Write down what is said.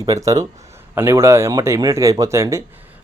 పెడతారు. అన్నీ కూడా ఎమ్మటే ఇమీడియట్గా అయిపోతాయండి.